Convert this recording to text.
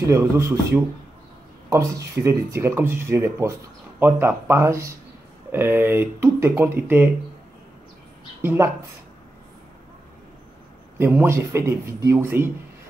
Sur les réseaux sociaux, comme si tu faisais des directs, comme si tu faisais des posts. Or, ta page, tous tes comptes étaient inactifs. Mais moi, j'ai fait des vidéos. C'est